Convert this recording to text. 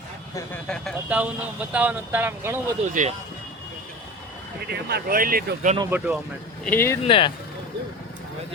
બતાવવાનું તારામાં ઘણું બધું છે. એમાં જોઈ લીધું ઘણું બધું અમે. એ જ ને.